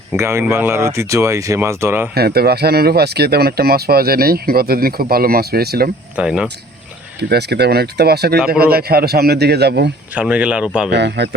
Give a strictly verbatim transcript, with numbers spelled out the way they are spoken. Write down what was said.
গ্রামীণ বাংলার ঐতিহ্যবাহী সে মাছ ধরা। হ্যাঁ, তবে আশানুরূপ আজকে তেমন একটা মাছ পাওয়া যায়নি। গতদিন খুব ভালো মাছ পেয়েছিলাম, তাই না? কিন্তু আজকে তেমন একটা, তবে আশা করি দেখা তারপরও- যাক, আরো সামনের দিকে যাব। সামনে গেলে আরো পাবেন। হ্যাঁ, হয়তো।